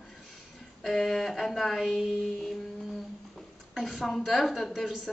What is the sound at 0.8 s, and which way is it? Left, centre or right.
A woman's voice, centre.